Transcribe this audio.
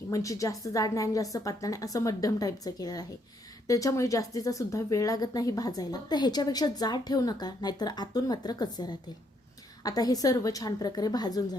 म्हणजे जास्त जाड नाही आणि जास्त पातळ नाही, असं मध्यम टाईपचं केलेलं आहे. त्याच्यामुळे जास्तीचा सुद्धा वेळ लागत नाही भाजायला. फक्त ह्याच्यापेक्षा जाड ठेवू नका, नाहीतर आतून मात्र कच्चे राहतील. आता हे सर्व छान प्रकारे भाजून झाले.